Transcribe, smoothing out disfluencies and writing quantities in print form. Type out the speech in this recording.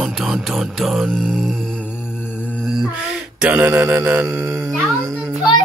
Dun dun dun dun. Dun dun dun dun dun. That was the toy.